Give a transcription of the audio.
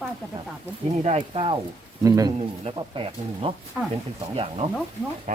ป้าจะไปกราบหลวงปู่ ที่นี่ได้9 11 11แล้วก็811เนาะเป็นสองอย่างเนาะ เนาะเนาะ